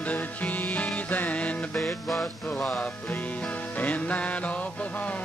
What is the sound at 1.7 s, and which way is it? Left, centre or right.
Music, centre.